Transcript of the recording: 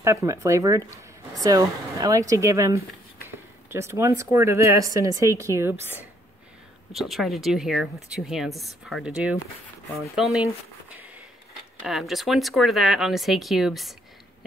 Peppermint flavored. So I like to give him just one squirt of this in his hay cubes, which I'll try to do here with two hands. It's hard to do while I'm filming. Just one squirt of that on his hay cubes.